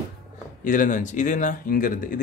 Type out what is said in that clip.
இதுலேருந்து வந்துச்சு. இது என்ன? இங்கேருந்து. இது.